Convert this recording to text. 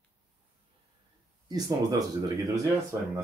И снова здравствуйте, дорогие друзья, с вами.